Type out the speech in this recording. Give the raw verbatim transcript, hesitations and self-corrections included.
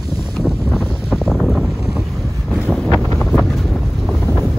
(no speech)